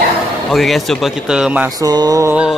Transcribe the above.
Oke guys, coba kita masuk.